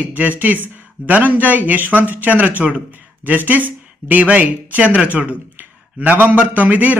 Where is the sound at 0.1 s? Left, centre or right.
Right.